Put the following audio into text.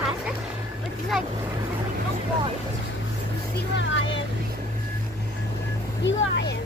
Faster, but it's like a wall. You see where I am? See where I am?